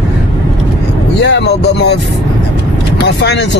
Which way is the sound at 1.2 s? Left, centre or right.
Left.